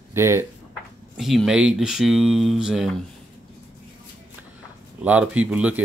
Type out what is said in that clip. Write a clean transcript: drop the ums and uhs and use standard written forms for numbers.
that he made the shoes, and a lot of people look